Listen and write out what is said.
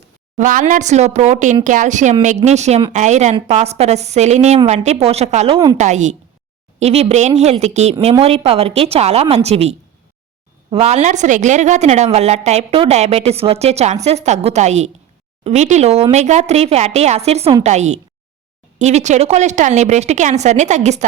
వాల్నట్స్లో protein, calcium, magnesium, iron, phosphorus, selenium వంటి పోషకాలు ఉంటాయి. ఇవి బ్రెయిన్ హెల్త్కి, మెమొరీ పవర్కి చాలా మంచివి. వాల్నట్స్ రెగ్యులర్గా తినడం వల్ల టైప్ 2 డయాబెటీస్ వచ్చే ఛాన్సెస్ తగ్గుతాయి. వీటిలో omega 3 fatty acids ఉంటాయి. ఇవి చెడు కొలెస్ట్రాల్ని, బ్రెస్ట్ క్యాన్సర్ని తగ్గిస్తాయి.